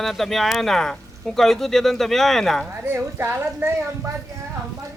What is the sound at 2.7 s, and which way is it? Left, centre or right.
Speech, right.